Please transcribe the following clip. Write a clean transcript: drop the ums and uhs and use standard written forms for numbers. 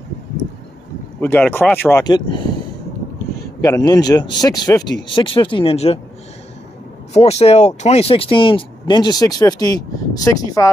We got a crotch rocket. We got a Ninja 650 Ninja. For sale, 2016 Ninja 650, 65.